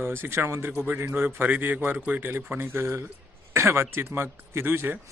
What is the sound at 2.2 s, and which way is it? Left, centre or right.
A man's voice, right.